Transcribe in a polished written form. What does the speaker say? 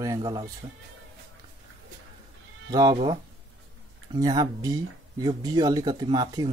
Angle आउँछ। र अब यहाँ बी, यो बी अलिकति माथि।